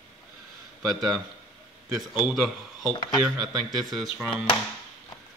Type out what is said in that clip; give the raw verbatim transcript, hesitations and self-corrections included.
But uh, this older Hulk here, I think this is from.